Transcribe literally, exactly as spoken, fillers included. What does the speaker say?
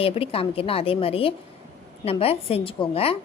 எப்படி காமிக்கிறேனோ அதே மாதிரி நம்ம செஞ்சுக்கோங்க.